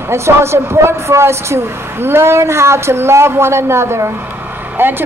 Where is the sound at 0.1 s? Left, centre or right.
Right.